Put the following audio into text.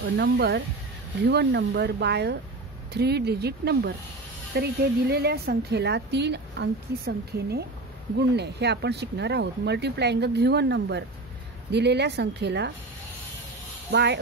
Number, given number by a three digit number. तर इथे दिलेल्या संख्येला तीन अंकी संख्येने गुणणे हे आपण शिकणार आहोत. Multiplying a given number, दिलेल्या संख्येला बाय.